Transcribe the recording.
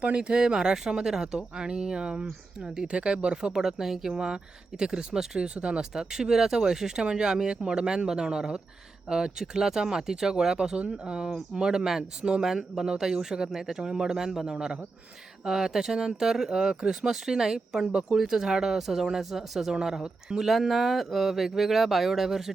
आपण इथे महाराष्ट्रामध्ये राहतो आणि इथे काही बर्फ पडत नाही किंवा इथे क्रिसमस ट्रीसुद्धा नसतात. शिबिराचं वैशिष्ट्य म्हणजे आम्ही एक मडमॅन बनवणार आहोत. चिखलाचा मातीच्या गोळ्यापासून मडमॅन, स्नोमॅन बनवता येऊ शकत नाही, त्याच्यामुळे मडमॅन बनवणार आहोत. त्याच्यानंतर क्रिसमस ट्री नाही पण बकुळीचं झाड सजवणार आहोत. मुलांना वेगवेगळ्या बायोडायव्हर्सिटी.